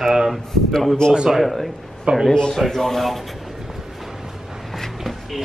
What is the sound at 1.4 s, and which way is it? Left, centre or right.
Speech, centre.